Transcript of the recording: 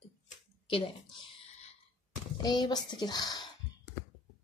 كده يعني. إيه بس كده.